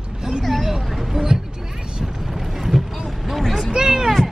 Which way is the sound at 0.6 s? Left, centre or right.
Centre.